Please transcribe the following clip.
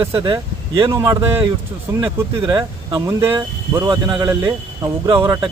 ಏನು ಮಾಡದೆ ಇವ್ರು ಸುಮ್ಮನೆ ಕೂತಿದ್ರೆ ನಾವು ಮುಂದೆ ಬರುವ ದಿನಗಳಲ್ಲಿ ನಾವು ಉಗ್ರ ಹೋರಾಟ.